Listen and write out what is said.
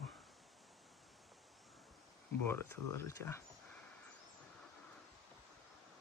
Бореться за життя.